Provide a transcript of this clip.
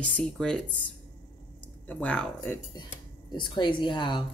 Secrets. Wow, it's crazy how.